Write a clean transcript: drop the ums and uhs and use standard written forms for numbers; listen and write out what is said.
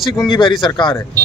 गूंगी बहरी सरकार है।